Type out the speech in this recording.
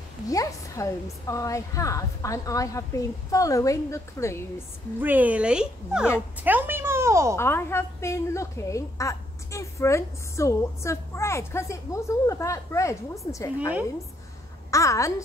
Yes, Holmes, I have, and I have been following the clues. Really? Well, tell me more. I have been looking at different sorts of bread, because it was all about bread, wasn't it, Holmes? And